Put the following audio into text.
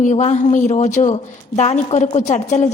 వివాహం ఈరోజు, దాని కొరకు చర్చలు.